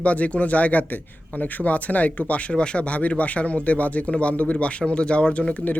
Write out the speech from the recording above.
বা যে কোনো জায়গাতে অনেক সময় আছে না, একটু পাশের বাসা, ভাবির বাসার মধ্যে বা যে কোনো বান্ধবীর বাসার মধ্যে যাওয়ার জন্য কিন্তু।